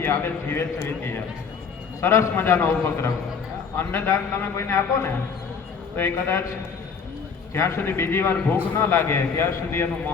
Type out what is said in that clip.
આવે જીવે છે વિદ્યા. સરસ મજાનો ઉપક્રમ. અન્નદાન તમે કોઈને આપો ને તો એ કદાચ જ્યાં સુધી બીજી વાર ભૂખ ન લાગે ત્યાં સુધી એનું.